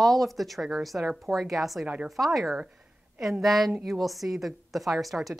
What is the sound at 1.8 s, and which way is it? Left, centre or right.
Speech, right.